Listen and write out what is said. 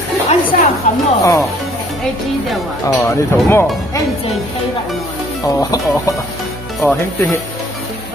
An sang kha maw. Aw. Ei ti deu a. Aw, ni tho maw. Ei chei thei rak naw. Aw, aw. Aw, hieng tieng hi.